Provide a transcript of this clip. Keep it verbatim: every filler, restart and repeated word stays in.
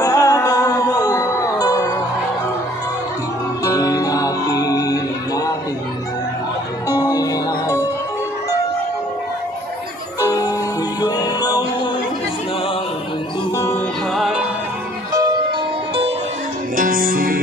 Tingnan natin ang ating bayan. Ngayong naubos ng kwentuhan.